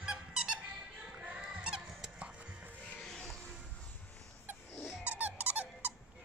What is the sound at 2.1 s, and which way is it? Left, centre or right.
Music, right.